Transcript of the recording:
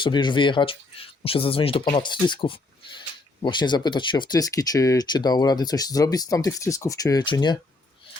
Sobie już wyjechać. Muszę zadzwonić do pana od wtrysków. Właśnie zapytać się o wtryski, czy dał rady coś zrobić z tamtych wtrysków, czy nie.